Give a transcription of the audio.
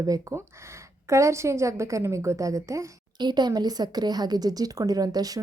ಬೇಕು. Colour change ಆಗಬೇಕಾದ್ರೆ ನಿಮಗೆ ಗೊತ್ತಾಗುತ್ತೆ. ಈ ಟೈಮಲ್ಲಿ ಸಕ್ಕರೆ ಹಾಗೆ ಜಜ್ಜಿಟ್ಕೊಂಡಿರುವಂಥ.